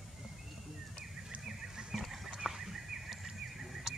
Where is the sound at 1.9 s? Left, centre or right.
Centre.